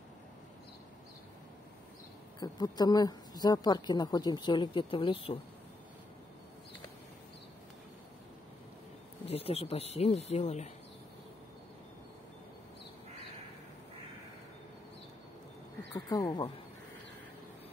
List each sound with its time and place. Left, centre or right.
2.4 s speech: centre
9.3 s speech: left
15.9 s speech: centre